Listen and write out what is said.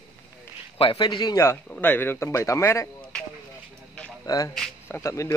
Khỏe phết đi chứ nhờ, nó đẩy về được tầm 7-8 mét đấy. Đây, sang tận bên đường.